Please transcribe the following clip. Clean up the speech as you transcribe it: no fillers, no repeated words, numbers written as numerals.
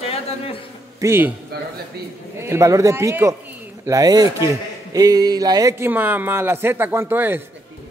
Pi. El valor de pico. La X. Y la X más la Z, ¿cuánto es?